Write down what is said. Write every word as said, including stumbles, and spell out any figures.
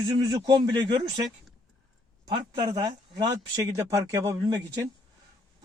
Yüzümüzü komple görürsek parklarda rahat bir şekilde park yapabilmek için.